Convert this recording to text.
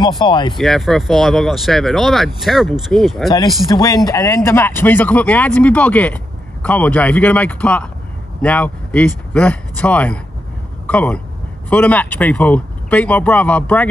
My 5. Yeah, for a 5, I got 7. I've had terrible scores, man. So this is the wind and end the match means I can put my hands in my pocket. Come on, Jay, if you're going to make a putt, now is the time. Come on. For the match, people. Beat my brother. Brag.